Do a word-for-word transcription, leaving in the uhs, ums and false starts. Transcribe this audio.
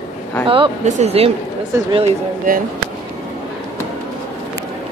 Hi. Oh, this is zoomed. This is really zoomed in.